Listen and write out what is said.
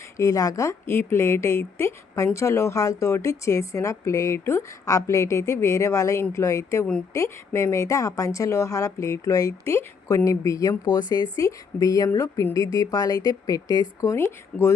ఇలాగా ఈ ప్లేట్ అయితే పంచలోహాలతోటి చేసిన ప్లేటు. ఆ ప్లేట్ అయితే వేరే వాళ్ళ ఇంట్లో అయితే ఉంటే మేమైతే ఆ పంచలోహాల ప్లేట్లో అయితే కొన్ని బియ్యం పోసేసి బియ్యంలో పిండి దీపాలు అయితే పెట్టేసుకొని.